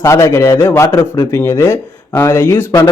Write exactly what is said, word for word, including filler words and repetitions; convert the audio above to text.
சாதா கிடையாது, water proofing இது. இதை யூஸ் பண்ணுற.